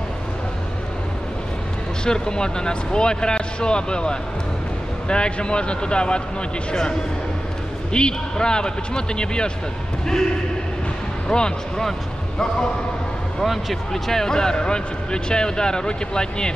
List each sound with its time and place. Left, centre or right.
2.0 s a man's voice: centre
11.2 s speech: left
13.4 s speech: centre; by 16.5 s left